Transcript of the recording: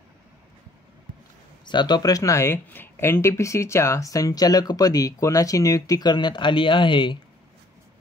सातवा प्रश्न आहे, NTPCच्या संचालकपदी कोणाची नियुक्ती करण्यात आली आहे?